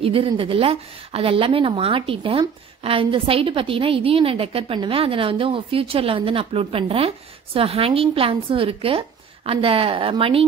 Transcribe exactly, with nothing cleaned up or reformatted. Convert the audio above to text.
இது இருந்ததில்ல, அதெல்லாமே நான் மாட்டிட்டேன். இந்த சைடு பார்த்தீங்கன்னா இதையும் நான் டெக்கர் பண்ணுவேன். அதை நான் வந்து உங்கள் ஃப்யூச்சரில் வந்து நான் அப்லோட் பண்ணுறேன். ஸோ ஹேங்கிங் பிளான்ஸும் இருக்குது. அந்த மணி.